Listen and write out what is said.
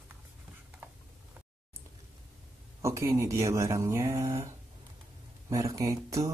Oke, ini dia barangnya. Mereknya itu